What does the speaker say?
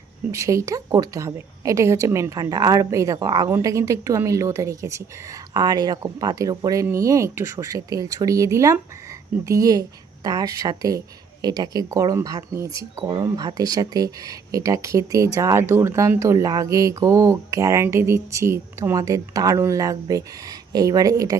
সেইটা করতে হবে। এটাই হচ্ছে মেন ফান্ডা। আর এই দেখো, আগুনটা কিন্তু একটু আমি লোতে রেখেছি। আর এরকম পাতের ওপরে নিয়ে একটু সর্ষের তেল ছড়িয়ে দিলাম, দিয়ে তার সাথে এটাকে গরম ভাত নিয়েছি। গরম ভাতের সাথে এটা খেতে যা দুর্দান্ত লাগে গো, গ্যারান্টি দিচ্ছি তোমাদের দারুণ লাগবে। এইবারে এটা।